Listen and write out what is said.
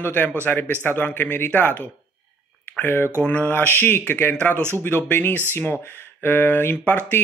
Tempo sarebbe stato anche meritato, con Ashiq che è entrato subito benissimo in partita.